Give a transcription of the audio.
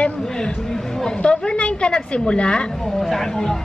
October 9 ka nagsimula?